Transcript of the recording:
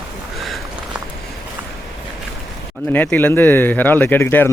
வந்து நேத்திலேருந்து ஹெரால்டு கேட்டுக்கிட்டே.